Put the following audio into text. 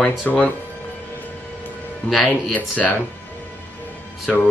Points on 987. So.